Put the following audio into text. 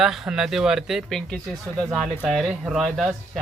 नदीवरती पिंकीची सुद्धा झाली तयारी. रॉयदास.